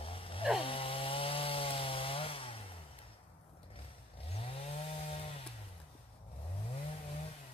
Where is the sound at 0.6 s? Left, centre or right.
Left.